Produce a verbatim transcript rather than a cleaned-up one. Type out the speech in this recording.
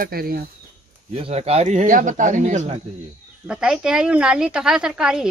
क्या कह रही हैं आप? ये सरकारी है, क्या बता रहे हैं? निकलना चाहिए। बताई तो है, यू नाली तो है सरकारी।